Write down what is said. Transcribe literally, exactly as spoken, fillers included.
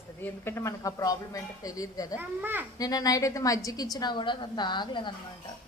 ఎందుకంటే మనకు ఆ ప్రాబ్లం ఏంటో తెలియదు కదా. నిన్న నైట్ అయితే మజ్జిగ ఇచ్చినా కూడా తను తాగలేదన్నమాట.